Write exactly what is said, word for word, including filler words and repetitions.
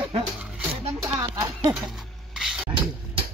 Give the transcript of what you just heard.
ដឹងស្អាត។